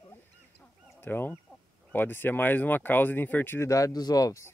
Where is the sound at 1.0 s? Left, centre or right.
Left.